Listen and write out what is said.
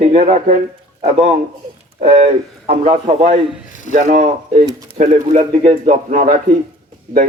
চিনে রাখেন এবং আমরা সবাই যেন এই ছেলেগুলোর দিকে যত্ন রাখি।